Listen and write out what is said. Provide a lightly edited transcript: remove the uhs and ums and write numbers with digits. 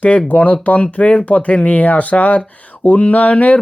গণতন্ত্রের পথে নিয়ে আসার, উন্নয়নের।